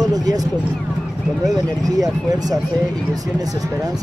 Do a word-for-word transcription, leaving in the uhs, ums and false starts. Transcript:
Todos los días con, con nueva energía, fuerza, fe, ilusiones, esperanza.